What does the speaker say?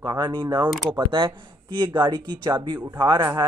कहा नहीं, ना उनको पता है कि ये गाड़ी की चाबी उठा रहा है।